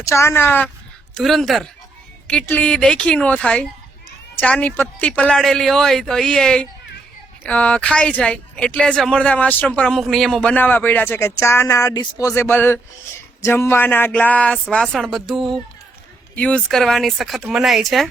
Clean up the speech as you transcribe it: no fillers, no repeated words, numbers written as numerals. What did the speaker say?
ચાના ધુરંધર, કેટલી દેખી ન થાય, ચાની પત્તી પલાળેલી હોય તો એ ખાઈ જાય. એટલે જ અમરધામ આશ્રમ પર અમુક નિયમો બનાવવા પડ્યા છે કે ચાના ડિસ્પોઝેબલ, જમવાના ગ્લાસ, વાસણ બધું યુઝ કરવાની સખત મનાઈ છે.